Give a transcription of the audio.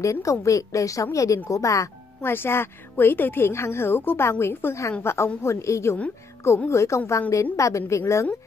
Đến công việc, đời sống gia đình của bà. Ngoài ra, Quỹ từ thiện Hằng Hữu của bà Nguyễn Phương Hằng và ông Huỳnh Uy Dũng cũng gửi công văn đến ba bệnh viện lớn.